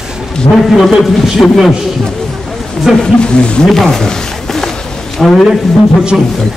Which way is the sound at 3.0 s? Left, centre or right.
Centre.